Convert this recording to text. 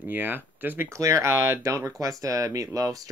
Yeah. Just be clear, don't request a meatloaf.